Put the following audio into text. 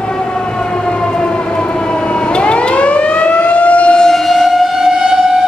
(no speech)